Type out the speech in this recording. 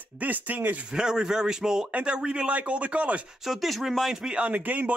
This thing is very, very small and I really like all the colors. So this reminds me on a Game Boy.